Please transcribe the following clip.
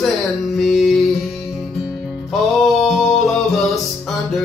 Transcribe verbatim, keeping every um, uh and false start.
And me, all of us under.